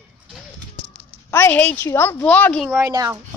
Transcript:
I hate you. I'm vlogging right now.